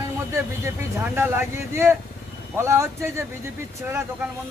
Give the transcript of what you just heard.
মধ্যে বিজেপি ঝান্ডা লাগিয়ে দিয়ে বলা হচ্ছে যে বিজেপির ছেলেরা দোকান বন্ধ।